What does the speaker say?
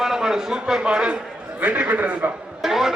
மாடு, சூப்பர் மாடு வெற்றி பெற்றிருக்கான்.